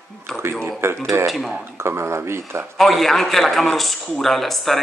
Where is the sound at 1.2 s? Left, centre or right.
Centre.